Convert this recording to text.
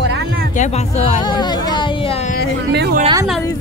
¿Qué pasó, Ale? Ay, ay, ay. Mejorana, dice.